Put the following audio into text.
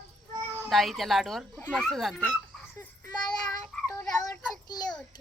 डाळीच्या लाडूवर खूप मस्त झालते. मला तुरावर चिकले होते.